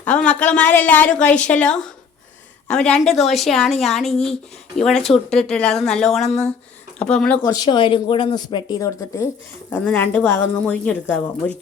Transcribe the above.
അപ്പോൾ മക്കളന്മാരെല്ലാവരും കഴിച്ചല്ലോ. അപ്പോൾ 2 ദോശയാണ് ഞാനിനി ഇവിടെ ചുട്ടിട്ടുള്ളത്. അത് നല്ലോണം. അപ്പോൾ നമ്മൾ കുറച്ച് ഓയിലും കൂടെ ഒന്ന് സ്പ്രെഡ് ചെയ്ത് കൊടുത്തിട്ട് ഒന്ന് 2 ഭാഗം ഒന്ന് മൊരിഞ്ഞെടുക്കുക.